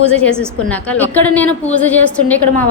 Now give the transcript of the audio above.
పూజ చేసేసుకున్నాక ఇక్కడ నేను పూజ చేస్తుండే ఇక్కడ మా